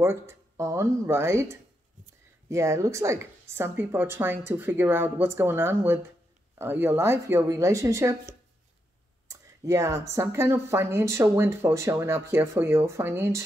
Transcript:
Worked on, right? Yeah, it looks like some people are trying to figure out what's going on with your life, your relationship. Yeah, some kind of financial windfall showing up here for you.